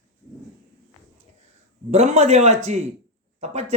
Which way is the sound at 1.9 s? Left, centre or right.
Right.